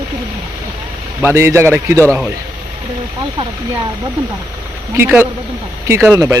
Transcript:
মানে এই জায়গাটা কি ধরা হয়? কি কারণে ভাই?